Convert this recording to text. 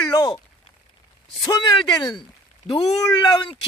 소멸되는 놀라운.